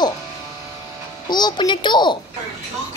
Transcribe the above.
Who opened the door?